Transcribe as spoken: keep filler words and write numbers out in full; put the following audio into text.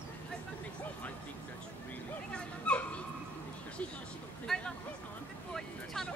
I think that's really, really important. I think that's She got, she got cleared out last time. Good boy. Tunnel.